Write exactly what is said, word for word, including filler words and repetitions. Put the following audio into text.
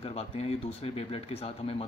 करवाते हैं। ये दूसरे बेब्लेड के साथ हमें।